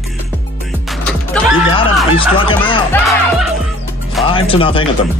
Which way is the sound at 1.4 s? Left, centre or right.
Centre.